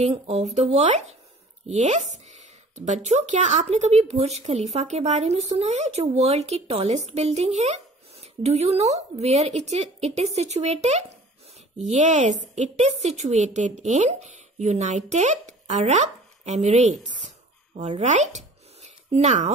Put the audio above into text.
Of the world? Yes. बच्चों, क्या आपने कभी बुर्ज खलीफा के बारे में सुना है जो वर्ल्ड की टॉलेस्ट बिल्डिंग है? Do you know where it is situated? Yes, it is situated in United Arab Emirates. All right. Now